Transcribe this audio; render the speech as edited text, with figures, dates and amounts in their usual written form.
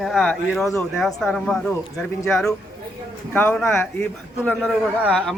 ఈరోజు దేవస్థానం వారు జరిపించారు. కావున ఈ భక్తులందరూ కూడా.